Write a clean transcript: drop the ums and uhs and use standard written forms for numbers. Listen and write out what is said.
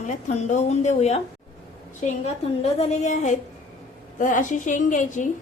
चांगल्या थंड होऊन देऊया. शेंगा थंड झालेल्या आहेत, तर अशी शेंग घ्यायची.